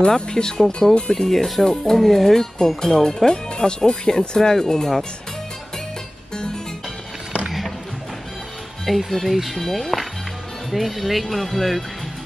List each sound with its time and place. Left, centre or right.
0.1 s speech: centre
4.4 s speech: centre
6.3 s music: centre
7.4 s music: centre
8.8 s speech: centre